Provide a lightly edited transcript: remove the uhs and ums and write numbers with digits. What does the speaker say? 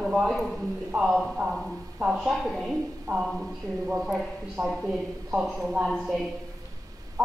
Revival be of Val Shepherding through the World Heritage Site bid cultural landscape.